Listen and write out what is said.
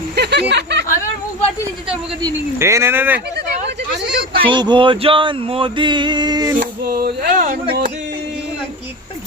আমি ওর মুখ বাঁচিয়ে দিচ্ছি, তোর মুখে দিয়ে নি। এই নে নে নে, শুভ জন্মদিন। শুভ জন্মদিন।